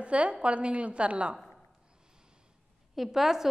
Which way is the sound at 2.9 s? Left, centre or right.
Centre.